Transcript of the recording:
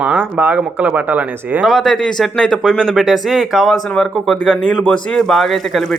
బాగా ముక్కలు పట్టాలనేసి. తర్వాత అయితే ఈ సెట్ అయితే పొయ్యి మీద పెట్టేసి కావాల్సిన వరకు కొద్దిగా నీళ్లు పోసి బాగా అయితే కలిపి.